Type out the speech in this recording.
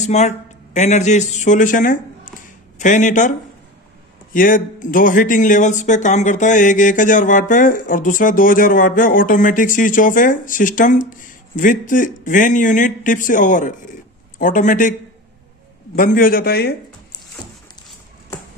Smart energy solution है। Fan heater, ये दो हीटिंग लेवल्स पे काम करता है, एक 1000 वाट पे और दूसरा 2000 वाट पे। Automatic switch off है system with when unit trips over, automatic बंद भी हो जाता है ये।